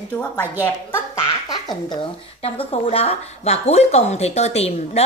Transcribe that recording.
Chúa và dẹp tất cả các hình tượng trong cái khu đó. Và cuối cùng thì tôi tìm đến.